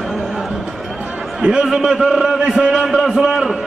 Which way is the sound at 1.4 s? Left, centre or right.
Centre.